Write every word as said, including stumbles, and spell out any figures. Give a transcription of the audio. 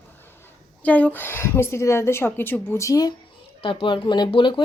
যাই হোক, মিস্ত্রি দাদাদের সব কিছু বুঝিয়ে তারপর মানে বলে কয়ে।